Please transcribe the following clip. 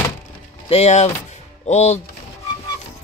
They have all.